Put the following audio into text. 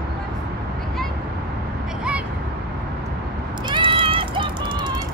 Hey, hey, hey, hey. Yeah, good boy.